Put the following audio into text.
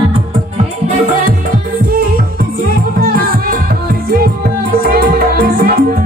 Eta.